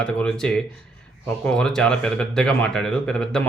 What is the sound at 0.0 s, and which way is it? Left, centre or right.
Speech, centre.